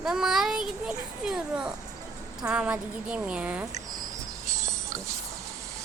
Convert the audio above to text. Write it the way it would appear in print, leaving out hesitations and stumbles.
Ben mağaraya gitmek istiyorum. Tamam, hadi gideyim ya.